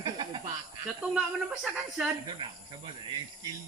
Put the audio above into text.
Sa tunga man ang basakan sad. Ito na, sa ba, yung skill.